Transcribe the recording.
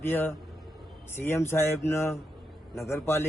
CM સાહેબને, નગરપાલિકા.